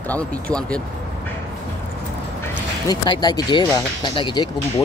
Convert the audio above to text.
ក្រោមពីរជាន់ទៀត។ នេះផ្នែកដែកកាយេបាទផ្នែកដែកកាយេកម្ពស់